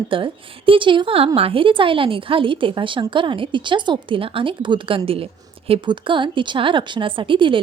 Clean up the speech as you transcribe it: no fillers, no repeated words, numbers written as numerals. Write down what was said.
नंतर ती जेव्हा माहेरी जायला निघाली तेव्हा शंकराने तिच्या सोबतीला अनेक भूतगण दिले. हे भूतगण तिच्या रक्षणासाठी दिलेले.